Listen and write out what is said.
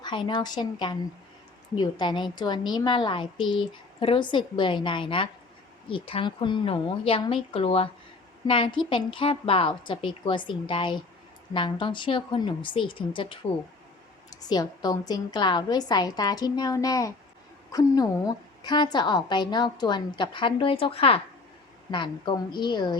ภายนอกเช่นกัน อยู่แต่ในจวนนี้มาหลายปี รู้สึกเบื่อหน่ายนัก อีกทั้งคุณหนูยังไม่กลัว นางที่เป็นแค่บ่าวจะไปกลัวสิ่งใด นางต้องเชื่อคุณหนูสิถึงจะถูก เสี่ยวตงจึงกล่าวด้วยสายตาที่แน่วแน่ คุณหนู ข้าจะออกไปนอกจวนกับท่านด้วยเจ้าค่ะ หนานกงอี้เอ๋อ